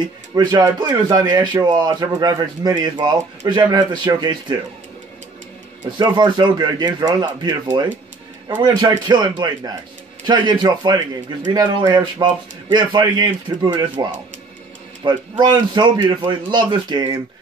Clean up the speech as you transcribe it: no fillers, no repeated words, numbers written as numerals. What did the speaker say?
which I believe is on the actual TurboGrafx Mini as well, which I'm going to have to showcase too. But so far, so good. Game's running out beautifully. And we're going to try Killing Blade next. Try to get into a fighting game, because we not only have shmups, we have fighting games to boot as well. But running so beautifully, love this game.